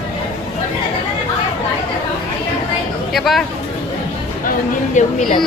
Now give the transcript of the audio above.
ಯಬ್ಬಾ.